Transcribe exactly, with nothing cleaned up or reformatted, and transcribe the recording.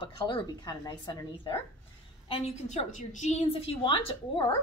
Of color would be kind of nice underneath there. And you can throw it with your jeans if you want, or